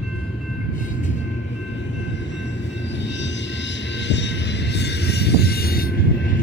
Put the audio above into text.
(no speech)